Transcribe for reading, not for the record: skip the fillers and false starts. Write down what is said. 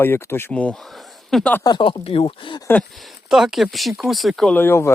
Je ktoś mu narobił. Takie psikusy kolejowe.